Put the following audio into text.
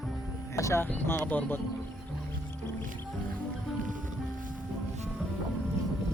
Siya, mga kaborbot.